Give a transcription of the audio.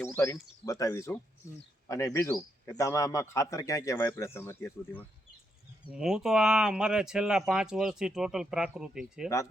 ઉતારીને બતાવીશું. અને બીજું કે તમે આમાં ખાતર ક્યાં ક્યાં વાપર્યા તમે અત્યાર સુધીમાં? હું તો આ અમારે છેલ્લા 5 વર્ષથી ટોટલ પ્રાકૃતિક છે.